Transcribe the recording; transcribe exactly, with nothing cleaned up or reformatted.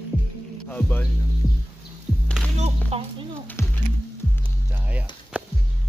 Haba niya. Ino, pang ino. Daya.